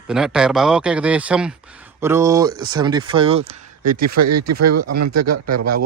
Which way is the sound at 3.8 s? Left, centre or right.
Right.